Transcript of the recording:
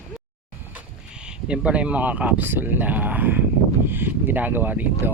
Yan pala yung mga capsule na ginagawa dito.